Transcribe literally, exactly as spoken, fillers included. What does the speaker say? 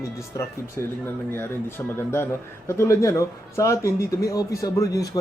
May destructive selling na nangyari, hindi siya maganda, no? Katulad niya, no? Sa atin dito, may office abroad yung.